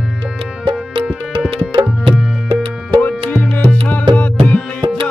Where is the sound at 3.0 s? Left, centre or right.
Left.